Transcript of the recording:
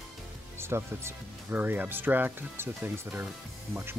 Stuff that's very abstract to things that are much